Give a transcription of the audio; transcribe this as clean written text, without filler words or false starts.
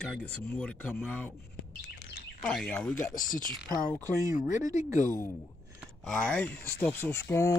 Gotta get some more to come out. All right, y'all, we got the Citrus PowerClean ready to go. All right, stuff so strong.